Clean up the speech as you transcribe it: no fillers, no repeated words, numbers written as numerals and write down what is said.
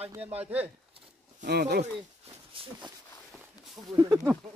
Nian mai the. Oh, sorry.